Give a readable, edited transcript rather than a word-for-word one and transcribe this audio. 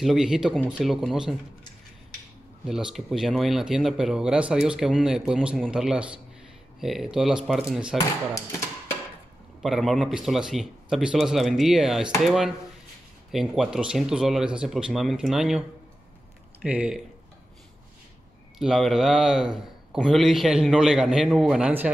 Estilo viejito, como ustedes lo conocen, de las que pues ya no hay en la tienda, pero gracias a Dios que aún podemos encontrar todas las partes necesarias para armar una pistola así. Esta pistola se la vendí a Esteban en $400 hace aproximadamente un año. La verdad, como yo le dije a él, no le gané, no hubo ganancia.